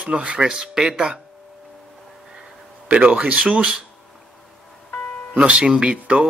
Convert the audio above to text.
Nos respeta. Pero Jesús nos invitó.